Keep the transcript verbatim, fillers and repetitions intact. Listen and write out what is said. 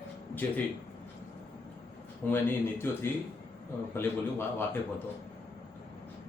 જેથી હું એની નીતિઓથી ભલે ભલે વાકેફ હતો.